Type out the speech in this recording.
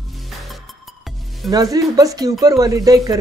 नाज़रीन, बस के ऊपर वाले डेक का।